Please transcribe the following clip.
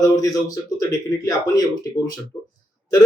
पदावरती जाऊ शकतो, तर डेफिनेटली आपण या गोष्टी करू शकतो. तर.